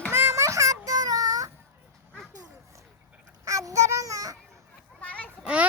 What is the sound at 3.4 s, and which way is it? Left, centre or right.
Child singing, right.